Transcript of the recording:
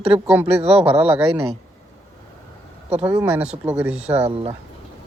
Trip complete, এটাও ভাড়া লাগাই নাই, তথাপিও মাইনাছত লগাই দিছে। আল্লাহ।